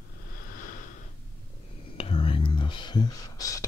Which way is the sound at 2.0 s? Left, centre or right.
Left.